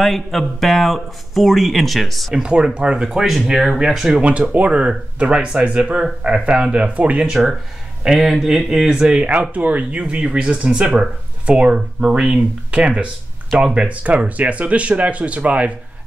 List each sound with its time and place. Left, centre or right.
0.0 s speech: centre
2.4 s speech: centre
4.2 s speech: right
8.2 s speech: centre
9.2 s speech: right
13.8 s speech: right